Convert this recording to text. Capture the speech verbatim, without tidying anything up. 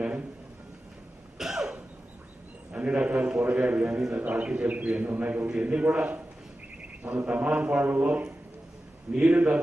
కానీ, అన్ని రకాల కూరగాయలు కానీ, లేదా హార్టికల్చర్ ఇవన్నీ ఉన్నాయి కాబట్టి ఇవన్నీ కూడా మన తమ్మానపాడులో నీరు.